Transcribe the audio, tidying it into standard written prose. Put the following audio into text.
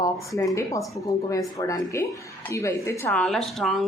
బాక్సులు అండి పసుపు కుంకుమ వేసుకోవడానికి. ఇవైతే చాలా స్ట్రాంగ్.